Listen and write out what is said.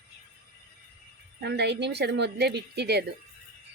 ನಮ್ದು 5 ನಿಮಿಷದ ಮೊದಲೇ ಬಿಟ್ಟಿದೆ ಅದು.